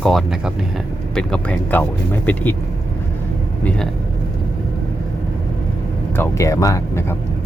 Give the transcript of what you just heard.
กรนะครับนี่ฮะเป็นกำแพงเก่าเห็นไหมเป็นอิฐ นี่ฮะ เก่าแก่มากนะครับ